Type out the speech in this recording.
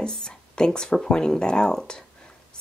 Thanks for pointing that out.